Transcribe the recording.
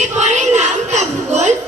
পড়ে নামটা ভূগোল।